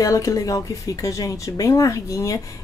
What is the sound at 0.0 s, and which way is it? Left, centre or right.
Speech, left.